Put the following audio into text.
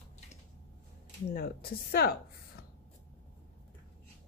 Note to self.